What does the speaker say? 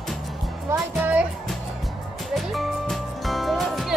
Right, go. Ready?